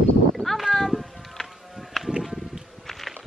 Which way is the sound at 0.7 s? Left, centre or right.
Centre.